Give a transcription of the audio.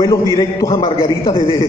Vuelos directos a Margarita desde